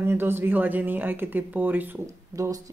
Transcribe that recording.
Dosť vyhladený, aj keď tie póry sú dosť.